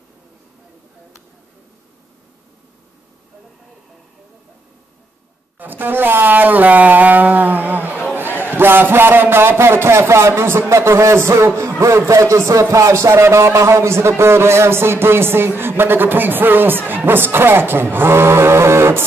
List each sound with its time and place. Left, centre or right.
5.6 s speech: right
7.9 s a sound: left
8.4 s a man's voice: right